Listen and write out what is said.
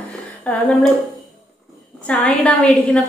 നമ്മൾ ചായ ഇടാൻ മേടിക്കുന്ന.